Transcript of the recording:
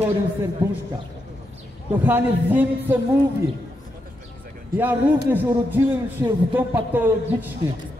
Serduszka. Kochanie, wiem, co mówię. Ja również urodziłem się w dom patologiczny.